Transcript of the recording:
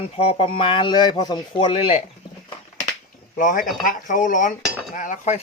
พอประมาณเลย พอสมควรเลยแหละ รอให้กระทะเขาร้อนนะแล้วค่อย